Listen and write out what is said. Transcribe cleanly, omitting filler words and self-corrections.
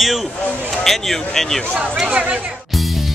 You, and you, and you.